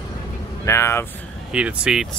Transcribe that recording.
Nav, heated seats.